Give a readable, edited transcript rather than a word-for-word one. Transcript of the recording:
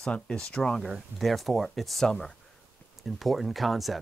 Sun is stronger, therefore it's summer. Important concept.